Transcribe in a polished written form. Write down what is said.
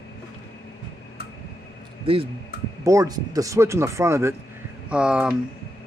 These boards, the switch on the front of it,